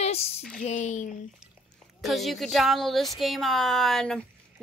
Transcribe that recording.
This game. Because you could download this game on.